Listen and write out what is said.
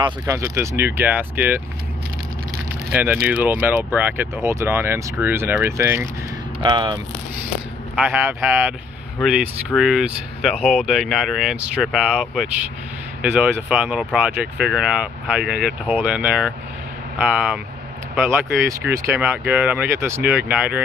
Also comes with this new gasket and a new little metal bracket that holds it on and screws and everything. I have had where these screws that hold the igniter in strip out, which is always a fun little project figuring out how you're gonna get it to hold in there. But luckily these screws came out good. I'm gonna get this new igniter.